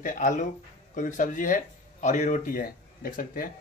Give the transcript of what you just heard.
आलू गोभी की सब्जी है और ये रोटी है, देख सकते हैं।